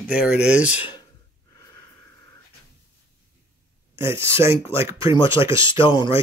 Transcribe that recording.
There it is. It sank like pretty much like a stone right